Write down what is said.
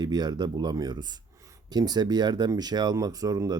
Bir yerde bulamıyoruz. Kimse bir yerden bir şey almak zorunda.